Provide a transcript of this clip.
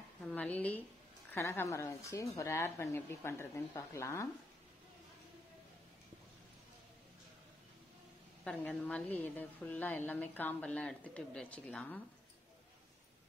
மல்லி கனகாமரம் வச்சு ஒரு ஹேர் பன் எப்படி பண்ணுறதுன்னு பார்க்கலாம். பாருங்கள், அந்த மல்லி இதை ஃபுல்லாக எல்லாமே காம்பெல்லாம் எடுத்துகிட்டு இப்படி வச்சுக்கலாம்.